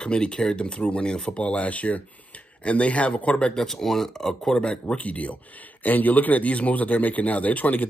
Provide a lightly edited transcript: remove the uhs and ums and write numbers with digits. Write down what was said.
Committee carried them through running the football last year. And they have a quarterback that's on a quarterback rookie deal. And you're looking at these moves that they're making now. They're trying to get